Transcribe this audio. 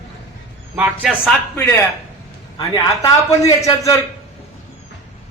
मागच्या 7 पिढ्या आणि आता आपण याच्यात जर.